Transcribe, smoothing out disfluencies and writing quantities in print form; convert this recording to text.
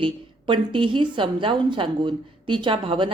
पण तीही समजावून सांगून तिच्या भावना.